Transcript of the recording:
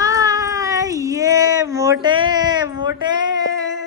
ये मोटे मोटे।